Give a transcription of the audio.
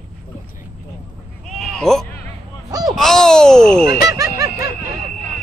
Oh! Oh!